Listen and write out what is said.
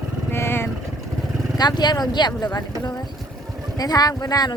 แม่น กลับเที่ยงน้องเยี่ยมเลยบัดนี้ไปเลย ในทางไปหน้าน้อง